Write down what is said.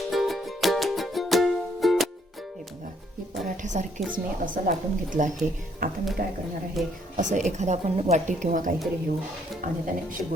हे बघा, ही पराठ्यासारखीच मी असं लाटून घेतलं आहे. आता मी काय करणार आहे, असं एखादा आपण वाटी किंवा काहीतरी घेऊ आणि त्याने अशी.